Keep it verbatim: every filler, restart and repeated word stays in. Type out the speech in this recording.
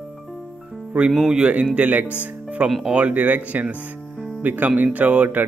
Remove your intellects from all directions. Become introverted.